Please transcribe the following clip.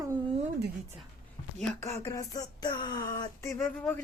О, дивіться, яка красота! Ти ви.